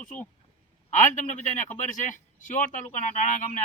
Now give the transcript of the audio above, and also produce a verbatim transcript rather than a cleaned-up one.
છું. હાલ તમને બધાને ખબર છે, શિહોર તાલુકાના ટાણા ગામને.